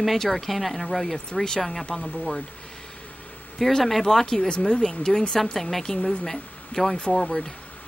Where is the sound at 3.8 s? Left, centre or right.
Centre.